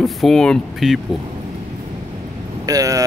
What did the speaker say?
Informed people.